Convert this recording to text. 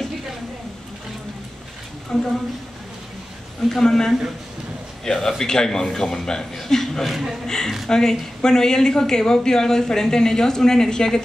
Uncommon Man. Yeah, that became Uncommon Man, yes. Ok, bueno, y él dijo que Bob vio algo diferente en ellos, una energía que